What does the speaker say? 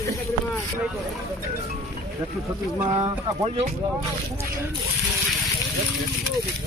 136માં. બોલજો.